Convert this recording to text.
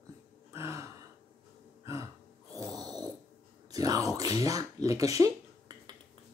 C'est là, il est caché.